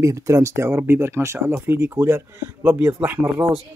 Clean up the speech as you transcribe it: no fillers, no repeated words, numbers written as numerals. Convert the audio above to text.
به بالترامس تاعو، ربي يبارك ما شاء الله. فيه les couleurs، الأبيض، الأحمر، ال rose.